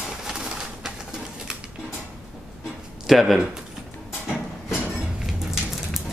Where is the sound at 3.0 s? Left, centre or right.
Centre.